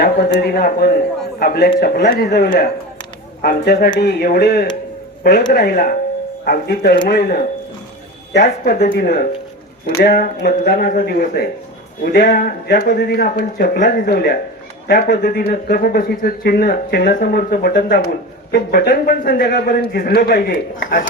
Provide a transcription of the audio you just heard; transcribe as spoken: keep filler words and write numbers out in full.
ज्या पद्धतीनं आपण आपल्या चपला झिजवल्या, आमच्यासाठी एवढे पळत राहिला अगदी तळमळीनं, त्याच पद्धतीनं उद्या मतदानाचा दिवस आहे. उद्या ज्या पद्धतीनं आपण चपला झिजवल्या त्या पद्धतीनं कपबशीचं चिन्ह, चिन्हासमोरचं बटन दाबून तो बटन पण संध्याकाळपर्यंत झिजलं पाहिजे अशी.